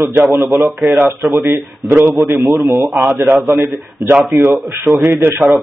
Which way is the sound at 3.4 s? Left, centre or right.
Right.